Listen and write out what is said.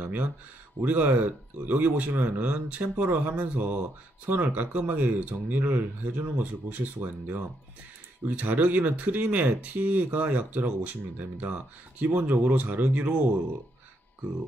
우리가 여기 보시면은 chamfer를 하면서 선을 깔끔하게 정리를 해주는 것을 보실 수가 있는데요. 여기 자르기는 trim의 T가 약자라고 보시면 됩니다. 기본적으로 자르기로 그